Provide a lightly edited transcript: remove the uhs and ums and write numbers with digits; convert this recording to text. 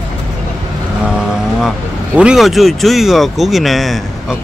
아, 우리가 저희가 거기네.